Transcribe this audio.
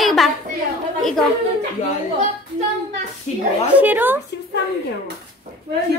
이거 봐. 이거. 12월? 싫어? 13개월.